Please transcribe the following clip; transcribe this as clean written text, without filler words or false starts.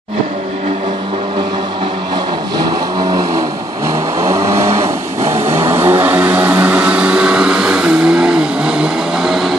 (no speech)